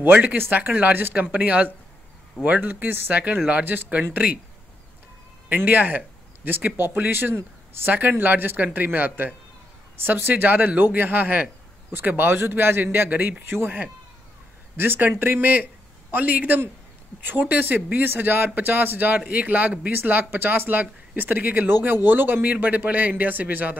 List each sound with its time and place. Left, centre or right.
0.0 s speech: right
3.6 s speech: right
5.6 s speech: right
13.1 s speech: right
14.8 s a man's voice: right
22.5 s speech: right